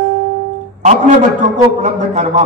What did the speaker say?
अपने बच्चों को उपलब्ध करवा।